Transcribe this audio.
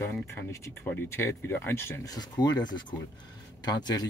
Dann kann ich die Qualität wieder einstellen. Ist das cool? Das ist cool. Tatsächlich.